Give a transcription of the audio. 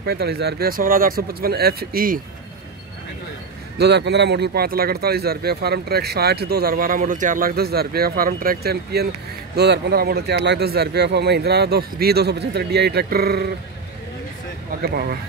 45,000 रुपया। Swaraj 855 FE 2015 model 5,48,000 रुपया। Farm track 60 2012 model 4,10,000 रुपया। Farm track champion 2015 model 4,10,000 रुपया। महिंद्रा B 275 DI tractor आगे पावा।